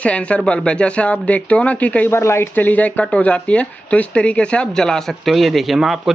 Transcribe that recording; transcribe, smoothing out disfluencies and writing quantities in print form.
Sensor bulb है, जैसे आप देखते हो ना कि कई बार लाइट चली जाए, कट हो जाती है, तो इस तरीके से आप जला सकते हो। ये देखिए मैं आपको